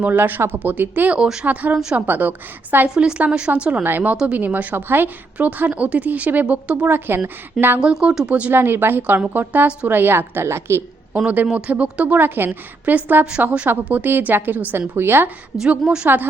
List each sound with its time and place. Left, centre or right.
0.0 s a woman's voice: right
1.2 s a woman's voice: centre
1.5 s a woman's voice: right
7.8 s a woman's voice: centre
8.5 s a woman's voice: right
11.5 s a woman's voice: centre
15.8 s a woman's voice: centre